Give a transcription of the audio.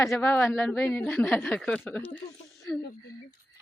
माझ्या भावांना आणि बहिणीला नाही दाखवलं.